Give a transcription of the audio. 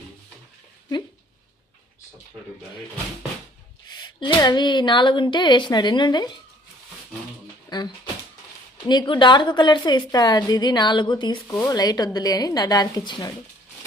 Separate bag. లేదు, అవి నాలుగు ఉంటే వేసినాడు. ఎన్ని ఉండే? నీకు డార్క్ కలర్స్ ఇస్తా దీది, నాలుగు తీసుకో, లైట్ వద్దులే అని నా డార్క్ ఇచ్చినాడు.